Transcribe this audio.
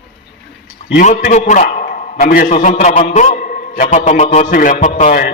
ಇವತ್ತಿಗೂ ಕೂಡ ನಮಗೆ ಸ್ವತಂತ್ರ ಬಂದು 79 ವರ್ಷಗಳು, 70.